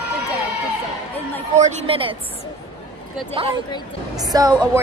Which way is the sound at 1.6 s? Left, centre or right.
Centre.